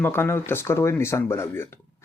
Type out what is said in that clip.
મકાનો તસ્કરોએ નિશાન બનાવ્યું હતું.